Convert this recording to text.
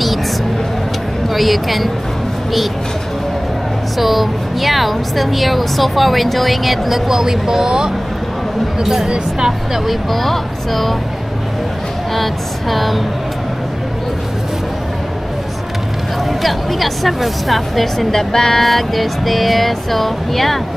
Seats where you can eat. So yeah, we're still here. So far we're enjoying it. Look what we bought. Look at the stuff that we bought. So it's we got several stuff. There's in the bag, there's there. So yeah.